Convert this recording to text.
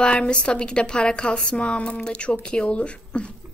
Vermesi tabii ki de para kasma anlamında çok iyi olur.